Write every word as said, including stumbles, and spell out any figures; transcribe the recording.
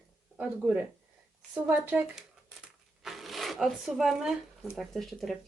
Od góry suwaczek. Odsuwamy. No tak, to jeszcze torebki.